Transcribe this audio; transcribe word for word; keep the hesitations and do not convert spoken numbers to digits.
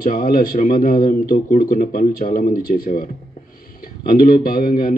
చాలా శ్రమదానంతో కూడుకున్న పనులు చాలామంది చేసేవారు. అందులో భాగంగానే.